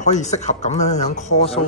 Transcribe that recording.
可以適合咁樣樣 cross。